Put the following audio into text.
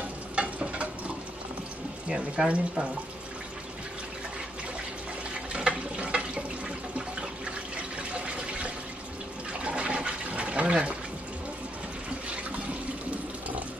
Yan, may kanin pa. Oh. Tama na.